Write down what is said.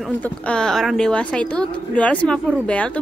Untuk orang dewasa itu 250 rubel, itu.